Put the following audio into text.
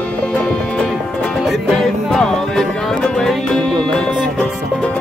If they fall, they've gone away.